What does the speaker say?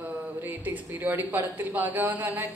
ഒരു 80s periodic പടത്തിൽ ഭാഗമാവെന്ന് പറഞ്ഞാൽ.